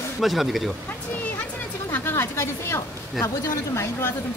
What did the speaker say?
얼마씩 합니까 지금? 한치는 지금 단가가 아직까지 세요. 네. 갑오징어는 좀 많이 들어와서 좀.